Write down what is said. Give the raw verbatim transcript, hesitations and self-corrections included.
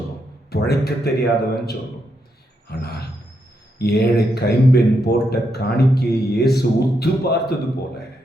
பிழைக்க தெரியாதவன் சொல்லும். ஆனால் ஏழை கைம்பெண் போட்ட காணிக்கையை இயேசு உத்து பார்த்தது போல.